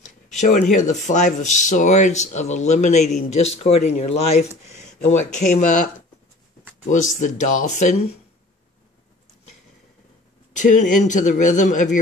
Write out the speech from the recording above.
Showing here the Five of Swords of eliminating discord in your life. And what came up was the dolphin. Tune into the rhythm of your